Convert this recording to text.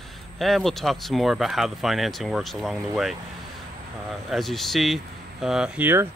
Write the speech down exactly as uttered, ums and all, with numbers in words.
And we'll talk some more about how the financing works along the way. Uh, as you see uh, here,